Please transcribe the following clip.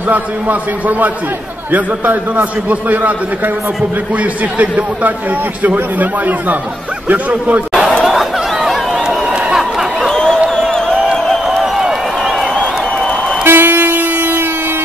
Засобів масової інформації. Я звертаюся до нашої обласної ради, нехай вона опублікує всіх тих депутатів, яких сьогодні немає з нами. Якщо в когось...